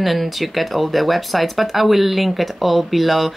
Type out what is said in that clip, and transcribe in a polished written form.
And you get all the websites, but I will link it all below.